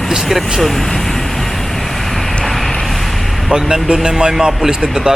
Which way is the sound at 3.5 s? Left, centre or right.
Right.